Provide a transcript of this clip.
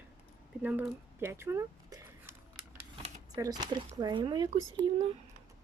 Під номером 5 вона. Зараз приклеїмо якось рівно.